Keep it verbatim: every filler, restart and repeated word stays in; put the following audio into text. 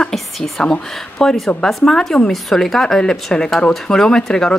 E sesamo. Poi riso basmati, ho messo le, car- le, cioè le carote, volevo mettere carote.